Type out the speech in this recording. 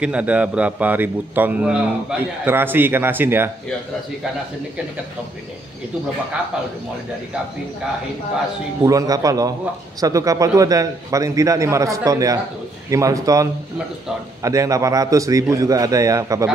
Mungkin ada berapa ribu ton terasi ikan asin ya? Iya, terasi ikan asin ini kan ikan top ini. Itu berapa kapal mulai dari Kaping, Kahin, Kasing. Puluhan kapal loh. Wah. Satu kapal itu ada paling tidak 500 ton ya. 500 ton. 500 ton. Ada yang 800 ribu juga ada ya kapal.